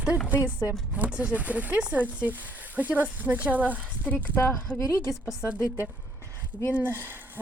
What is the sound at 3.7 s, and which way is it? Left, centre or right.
A woman's voice, left.